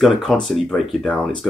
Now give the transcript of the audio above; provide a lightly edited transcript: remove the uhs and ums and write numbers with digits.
Going to constantly break you down. It's